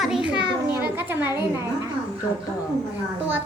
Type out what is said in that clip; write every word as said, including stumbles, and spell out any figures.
วัสดีค่ะ วันนี้เราก็จะมาเล่นอะไรนะ ตัวต่อ ตัว